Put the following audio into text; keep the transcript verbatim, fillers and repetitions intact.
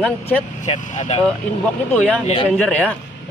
Chat, Chat ada. Uh, inbox itu ya, Iya. Messenger ya.